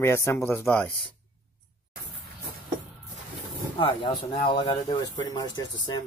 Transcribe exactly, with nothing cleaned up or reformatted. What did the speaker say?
Reassemble this vise. Alright, y'all, so now all I gotta do is pretty much just assemble.